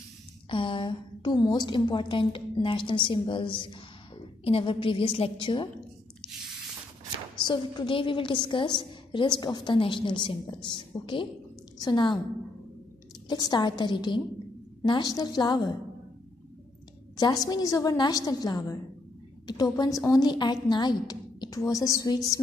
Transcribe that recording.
Two most important national symbols in our previous lecture. So today we will discuss rest of the national symbols. Okay, so now let's start the reading. National flower. Jasmine is our national flower. It opens only at night. It was a sweet